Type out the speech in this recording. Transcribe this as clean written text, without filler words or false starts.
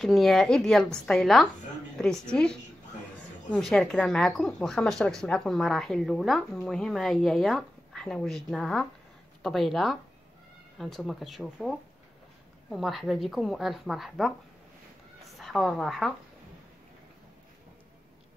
النهائي ديال البسطيله بريستيج ومشاركنا معكم، واخا ما شاركتش معكم المراحل الأولى. المهم ها هي حنا وجدناها في الطبيله، هانتوما كتشوفوا. ومرحبا بكم وألف مرحبا، الصحة والراحة.